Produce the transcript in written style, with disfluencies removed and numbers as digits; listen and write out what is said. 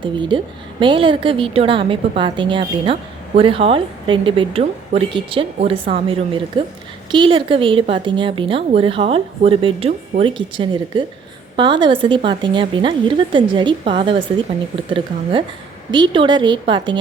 வீடு. மேலே இருக்க வீட்டோட அமைப்பு பார்த்தீங்க அப்படின்னா ஒரு ஹால், 2 பெட்ரூம், ஒரு கிச்சன், ஒரு சாமி ரூம் இருக்குது. கீழே இருக்க வீடு பார்த்தீங்க அப்படின்னா ஒரு ஹால், ஒரு பெட்ரூம், ஒரு கிச்சன் இருக்குது. பாத வசதி பார்த்தீங்க அப்படின்னா 25 அடி பாத வசதி பண்ணி கொடுத்துருக்காங்க. வீட்டோட ரேட் பார்த்தீங்க.